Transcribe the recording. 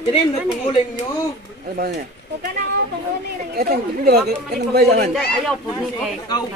Dili na pangulin nyo. Ano ba niya? Huwag ka na ako panguli ng Ito, hindi ba? Kanang ba yaman? Ayaw po ni kay.